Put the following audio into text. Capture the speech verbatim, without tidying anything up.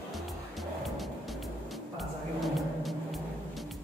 Pasaje.